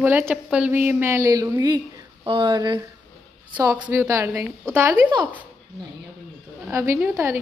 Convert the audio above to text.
बोला चप्पल भी मैं ले लूँगी और सॉक्स भी उतार देंगे। उतार दी सॉक्स? नहीं, अभी नहीं उतारी। अभी नहीं उतारी।